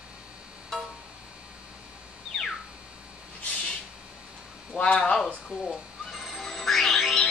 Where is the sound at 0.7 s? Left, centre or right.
Centre.